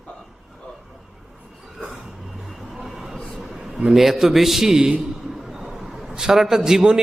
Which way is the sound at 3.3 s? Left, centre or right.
Centre.